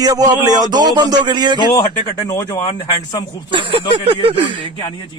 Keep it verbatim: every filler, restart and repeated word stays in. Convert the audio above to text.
है, वो आप ले आओ, दो बंदों के लिए। दो हट्टे कट्टे नौजवान, हैंडसम, खूबसूरत बंदों के लिए जो लेके आनी है।